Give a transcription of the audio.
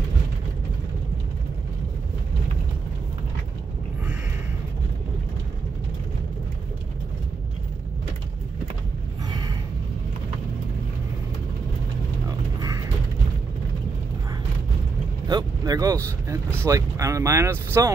Oh, there goes. It's like on the minus zone.